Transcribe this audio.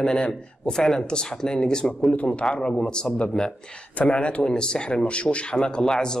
منام، وفعلا تصحى تلاقي ان جسمك كله متعرج ومتصبب ماء. فمعناته ان السحر المرشوش حماك الله عز.